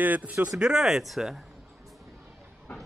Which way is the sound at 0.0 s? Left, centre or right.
Right.